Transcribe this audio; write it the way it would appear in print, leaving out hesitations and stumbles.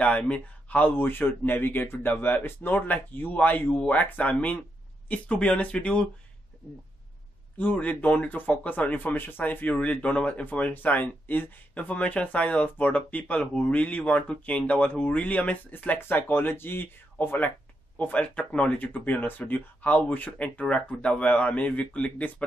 I mean, how we should navigate with the web. It's not like UI UX. I mean, it's, to be honest with you, you really don't need to focus on information science if you really don't know what information science is. Information science is for the people who really want to change the world, who really, I mean, it's like psychology of technology, to be honest with you, how we should interact with the web. I mean, we click this